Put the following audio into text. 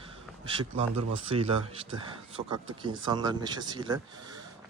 Işıklandırmasıyla, işte sokaktaki insanların neşesiyle.